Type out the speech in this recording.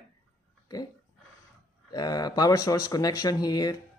Okay, power source connection here.